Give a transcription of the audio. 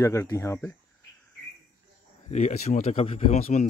पूजा करती हैं यहाँ पे। ये अछरू माता काफ़ी फेमस मंदिर।